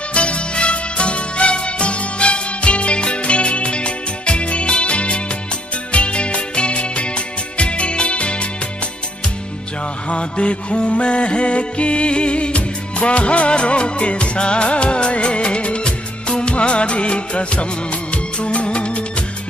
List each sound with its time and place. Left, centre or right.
0.1 s music: left
10.0 s music: left